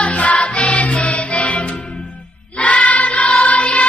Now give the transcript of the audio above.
Del Edén, la gloria.